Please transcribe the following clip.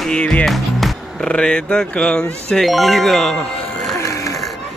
Y bien, reto conseguido.